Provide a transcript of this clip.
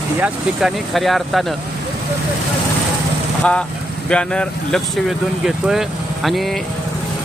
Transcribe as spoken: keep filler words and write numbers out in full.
याच ठिकाणी खऱ्या अर्थानं हा बॅनर लक्ष वेधून घेतोय आणि.